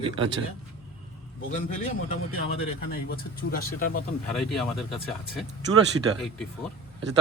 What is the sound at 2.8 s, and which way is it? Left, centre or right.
Speech, left.